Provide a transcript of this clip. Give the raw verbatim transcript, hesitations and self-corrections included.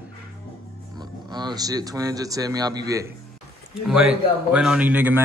Oh shit, twin just tell me I'll be back. Wait, wait on these nigga, man.